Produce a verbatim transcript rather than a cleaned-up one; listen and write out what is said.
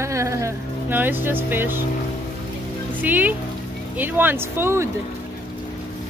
No, it's just fish. See? It wants food.